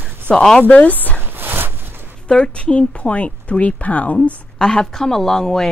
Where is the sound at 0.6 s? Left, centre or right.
Left.